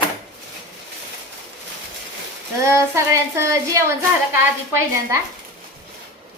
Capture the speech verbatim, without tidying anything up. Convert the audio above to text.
तर सगळ्यांचं जेवण झालं का आधी पहिल्यांदा?